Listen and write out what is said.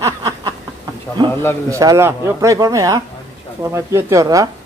Inshallah, Allah will. Inshallah. You pray for me, ha? For my future, ha?